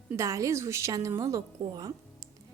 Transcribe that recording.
Далі згущене молоко.